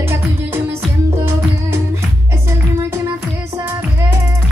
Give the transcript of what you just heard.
Cerca tuyo yo me siento bien, es el ritmo el que me hace saber.